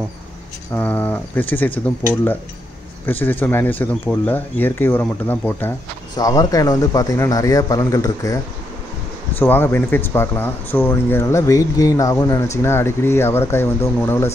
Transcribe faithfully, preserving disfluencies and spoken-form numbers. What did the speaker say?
Pesticides எதுவும் போடல, பெஸ்டிசைட்ஸோ மேன்யூர்ஸ் எதுவும் போடல, இயற்கை உரம் மட்டும்தான் போட்டேன். ஸோ அவரைக்காயில் வந்து பார்த்திங்கன்னா நிறையா பலன்கள் இருக்குது. ஸோ வாங்க பெனிஃபிட்ஸ் பார்க்கலாம். ஸோ நீங்கள் நல்லா வெயிட் கெயின் ஆகும்னு நினச்சிங்கன்னா அடிக்கடி அவரைக்காய் வந்து உங்கள் உணவில்.